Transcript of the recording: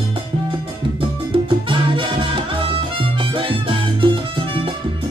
María Araujo.